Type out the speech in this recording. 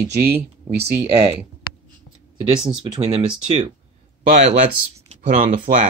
G, we see A. The distance between them is 2. But let's put on the flat.